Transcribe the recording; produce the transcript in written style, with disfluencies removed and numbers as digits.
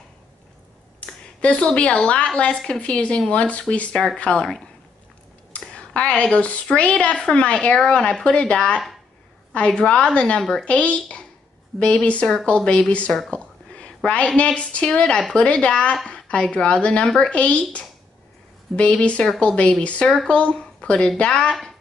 This will be a lot less confusing once we start coloring. All right, I go straight up from my arrow and I put a dot. I draw the number 8, baby circle, baby circle. Right next to it, I put a dot. I draw the number 8, baby circle, baby circle, put a dot.